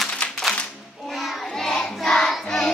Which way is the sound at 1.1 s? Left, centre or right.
Centre.